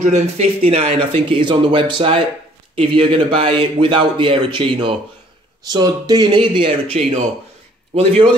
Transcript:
159, I think it is on the website, if you're going to buy it without the Aeroccino. So do you need the Aeroccino? Well, if you're only